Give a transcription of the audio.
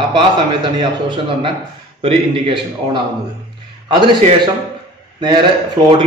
അപ്പോൾ ആ സമയത്താണ് ഈ അബ്സോർപ്ഷൻ എന്ന് പറഞ്ഞ ഒരു ഇൻഡിക്കേഷൻ ഓൺ ആവുന്നത്. അതിനുശേഷം നേരെ ഫ്ലോട്ടിൽ.